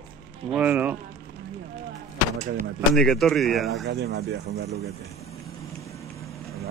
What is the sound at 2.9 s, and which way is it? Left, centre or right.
Speech, centre.